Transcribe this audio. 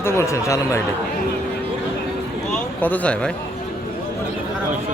কত বলছেন শালম ভাই? এটা কত চাই ভাই?